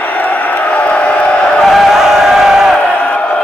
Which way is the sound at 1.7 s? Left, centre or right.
Centre.